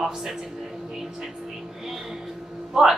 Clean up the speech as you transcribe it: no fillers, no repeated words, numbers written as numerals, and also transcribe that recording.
Offsetting the intensity. But